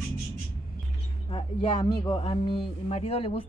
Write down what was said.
Ah, ya, amigo, a mi marido le gusta.